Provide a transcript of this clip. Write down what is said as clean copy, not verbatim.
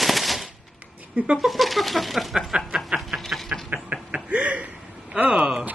Oh.